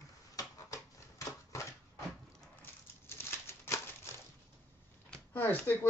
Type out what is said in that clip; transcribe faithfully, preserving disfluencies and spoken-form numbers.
All right, stick with.